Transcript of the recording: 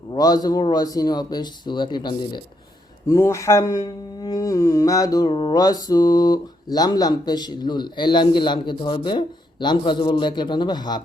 র জবর র সিন পেশ সু, এক টান দিবে। মুহাম্মাদুর রসু, লাম লাম পেশ লুল, এই লামকে লামকে ধরবে, লাম খরা জবর এক টান হবে হাফ।